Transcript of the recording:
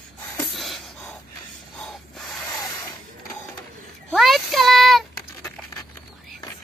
White color.